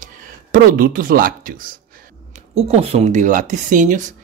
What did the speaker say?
Produtos lácteos. O consumo de laticínios